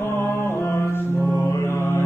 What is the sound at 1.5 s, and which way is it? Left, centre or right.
Music, left.